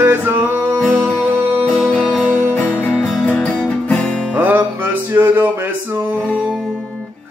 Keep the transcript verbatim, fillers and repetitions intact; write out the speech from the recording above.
Raison. À Monsieur d'Ormesson.